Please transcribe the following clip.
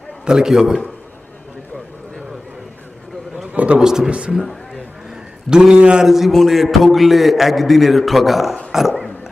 তাহলে কি হবে? কথা বুঝতে পারছেন না? দুনিয়ার জীবনে ঠকলে একদিনের ঠগা, আর